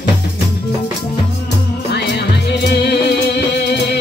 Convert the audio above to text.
হায় হায় রে।